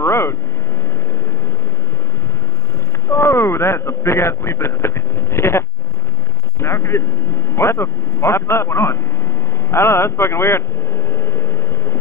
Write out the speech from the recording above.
Road. Oh, that's a big ass leaf that just hit me. Yeah. Okay. What the fuck is going on? I don't know, that's fucking weird.